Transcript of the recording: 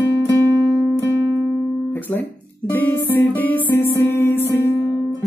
Next line D C D C C C.